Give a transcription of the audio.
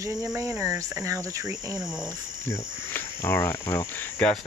Virginia manners and how to treat animals. Yeah. All right. Well, guys,